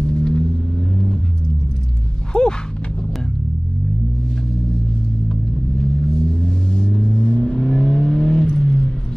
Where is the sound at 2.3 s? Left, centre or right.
Centre.